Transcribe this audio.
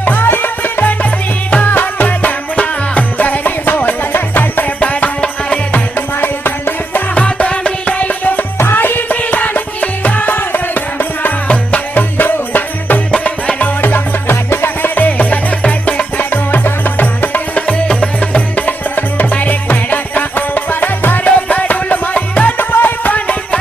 आई मिलन की रात जमुना गहरी हो जल कैसे भरो। अरे रनमाई जल हाथ मिलैलो, आई मिलन की रात जमुना गहरी हो जल कैसे भरो। जमुना गहरे जल कैसे भरो, जमुना गहरे जल कैसे भरो। अरे घड़ा का ऊपर धरो घड़ुल माई रनमाई पानी।